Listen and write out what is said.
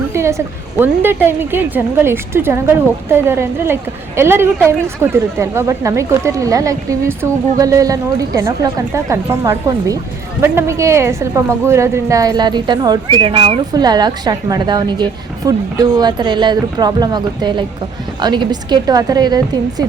Continuous ಆಗಿ ಒಂದೇ ಟೈಮಿಗೆ ಜನಗಳು, ಎಷ್ಟು ಜನಗಳು ಹೋಗ್ತಾ ಇದ್ದಾರೆ ಅಂದರೆ, ಲೈಕ್ ಎಲ್ಲರಿಗೂ ಟೈಮಿಂಗ್ಸ್ ಗೊತ್ತಿರುತ್ತೆ ಅಲ್ವಾ? ಬಟ್ ನಮಗೆ ಗೊತ್ತಿರಲಿಲ್ಲ. ಲೈಕ್ ರಿವ್ಯೂಸು, ಗೂಗಲ್ಲು ಎಲ್ಲ ನೋಡಿ 10 ಓ ಕ್ಲಾಕ್ ಅಂತ ಕನ್ಫರ್ಮ್ ಮಾಡ್ಕೊಂಡ್ವಿ. ಬಟ್ ನಮಗೆ ಸ್ವಲ್ಪ ಮಗು ಇರೋದ್ರಿಂದ ಎಲ್ಲ ರಿಟರ್ನ್ ಹೊರಟ್ಬಿಡೋಣ. ಅವನು ಫುಲ್ ಅಳಕ್ಕೆ ಸ್ಟಾರ್ಟ್ ಮಾಡ್ದ. ಅವನಿಗೆ ಫುಡ್ಡು ಆ ಥರ ಎಲ್ಲಾದರೂ ಪ್ರಾಬ್ಲಮ್ ಆಗುತ್ತೆ. ಲೈಕ್ ಅವನಿಗೆ ಬಿಸ್ಕೆಟು ಆ ಥರ ಎಲ್ಲ ತಿನ್ನಿಸಿ.